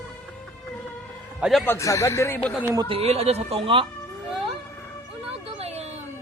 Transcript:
Adya pagsagad diri ibutang imo tiil adya sa tunga. Huh? Unaw gamay.